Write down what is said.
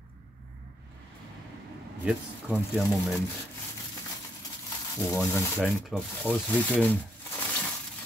Jetzt kommt der Moment, wo wir unseren kleinen Klotz auswickeln.